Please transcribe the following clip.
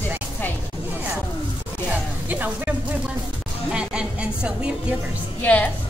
Take. Yeah. Yeah. You know, we're women, and so we're givers. Yes.